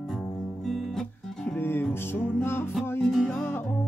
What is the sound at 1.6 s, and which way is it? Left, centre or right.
Music, left.